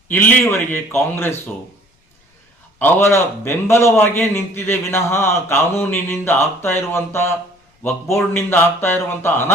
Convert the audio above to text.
ಇಲ್ಲಿಯವರೆಗೆ ಕಾಂಗ್ರೆಸ್ಸು ಅವರ ಬೆಂಬಲವಾಗಿಯೇ ನಿಂತಿದೆ ವಿನಃ ಆ ಕಾನೂನಿನಿಂದ ಆಗ್ತಾ ಇರುವಂಥ, ವಕ್ಫ್ ಬೋರ್ಡ್ನಿಂದ ಆಗ್ತಾ ಇರುವಂಥ.